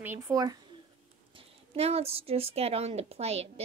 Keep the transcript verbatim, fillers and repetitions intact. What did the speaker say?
Made for. Now let's just get on to playability.